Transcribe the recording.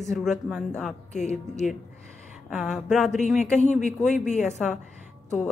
ज़रूरतमंद आपके इर्द गिर्द बरादरी में कहीं भी कोई भी ऐसा, तो।